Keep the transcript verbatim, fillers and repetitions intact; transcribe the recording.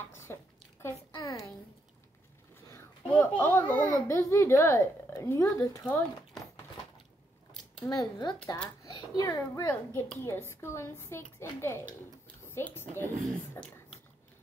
Because I'm. We're all on a busy day, and you're the tired. Mizuta, you're real get to your school in six days. Six days.